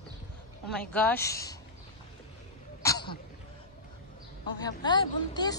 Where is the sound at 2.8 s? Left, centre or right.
Centre.